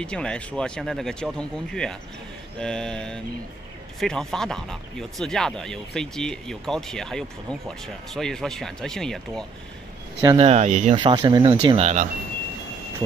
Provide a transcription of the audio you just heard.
毕竟来说，现在这个交通工具啊，非常发达了，有自驾的，有飞机，有高铁，还有普通火车，所以说选择性也多。现在啊，已经刷身份证进来了。普。